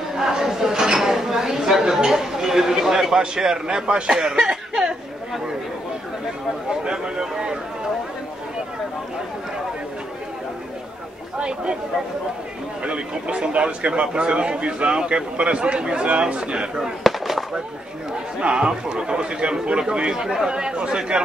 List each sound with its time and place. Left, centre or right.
0.2 s a sound: centre
2.0 s chatter: centre
3.3 s a man's voice: centre
6.7 s speech: centre
11.3 s a man's voice: right
12.8 s a man's voice: right
17.0 s fireworks: centre
18.4 s a man's voice: right